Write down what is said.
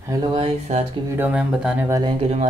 hello guys, आज की video में हम बताने वाले हैं कि जो हमारा